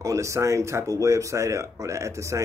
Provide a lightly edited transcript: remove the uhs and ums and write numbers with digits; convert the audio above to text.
On the same type of website, at the same